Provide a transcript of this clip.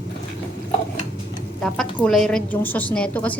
Dapat kulay red yung sauce nito kasi.